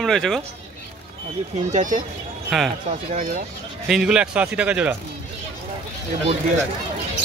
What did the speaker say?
রয়েছে গো? বাকি ফিঞ্চ আছে। হ্যাঁ, 180 টাকা জোড়া। ফিঞ্চগুলো 180 টাকা জোড়া। এই বোর্ড দিয়ে আছে।